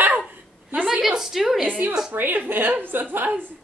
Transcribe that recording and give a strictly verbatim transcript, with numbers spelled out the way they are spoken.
I'm a good student. You seem afraid of him sometimes.